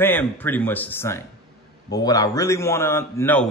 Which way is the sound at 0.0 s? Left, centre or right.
Centre.